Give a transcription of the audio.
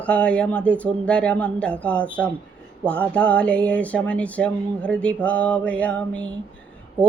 സഹായമതിസുന്ദരമന്ദഹാസം വാതാലയേശമനിശം ഹൃദി ഭാവയാമി.